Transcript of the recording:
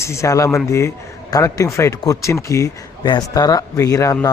చాలామంది connecting flight కొచ్చిన్కి వేస్తారా వెయ్యరా అన్న.